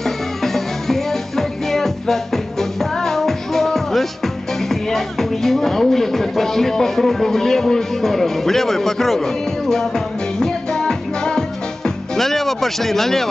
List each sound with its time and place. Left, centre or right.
0.0 s music: centre